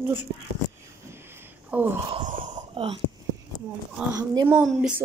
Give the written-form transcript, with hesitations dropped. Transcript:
Dur. Oh. Ah. Limon, ah limon bir.